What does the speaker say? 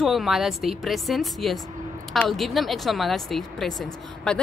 Mother's Day presents. Yes, I'll give them actual Mother's Day presents. But